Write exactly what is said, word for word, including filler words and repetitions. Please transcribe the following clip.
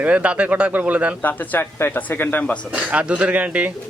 দাঁতের কটা একবার বলে দেন। দাঁতে চারটা, এটা সেকেন্ড টাইম বাচ্চা। আর দুধের গ্যারান্টি?